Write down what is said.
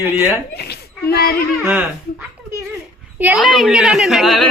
வெளியே. எல்லாரும் இங்க தானே இருந்தாங்க.